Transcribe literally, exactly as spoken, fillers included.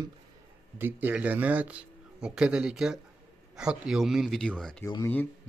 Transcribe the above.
دير إعلانات، وكذلك حط يومين فيديوهات يوميا.